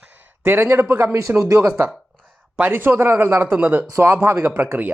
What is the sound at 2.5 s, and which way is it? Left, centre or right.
A man's voice, right.